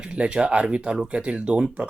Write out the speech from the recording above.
जिल्ह्याच्या आर्वी तालुक्यातील दोन.